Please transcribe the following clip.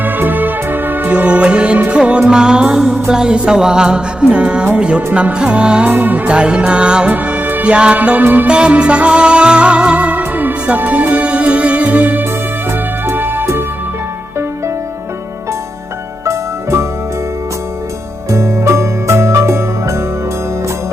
อยู่เวนโคนไม้ใกล้สว่างหนาวหยดน้ำค้างใจหนาวอยากดมแก้มสาวสักที